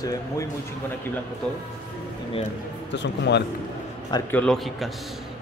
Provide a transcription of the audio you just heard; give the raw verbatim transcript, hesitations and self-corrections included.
Se ve muy, muy chingón aquí blanco todo. Y miren, estas son como arque- arqueológicas.